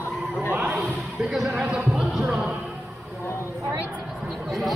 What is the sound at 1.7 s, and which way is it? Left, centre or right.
Music, centre.